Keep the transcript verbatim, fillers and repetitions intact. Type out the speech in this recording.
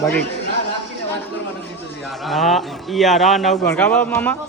બાકી હા, ઈ આ રા નવઘણ કા બાબા મામા.